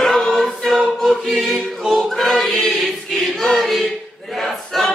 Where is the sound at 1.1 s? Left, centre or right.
Centre.